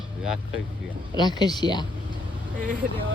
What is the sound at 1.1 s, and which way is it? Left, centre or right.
Speech, centre.